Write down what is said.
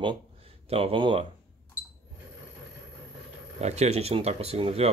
Bom? Então, vamos lá. Aqui a gente não está conseguindo ver, ó,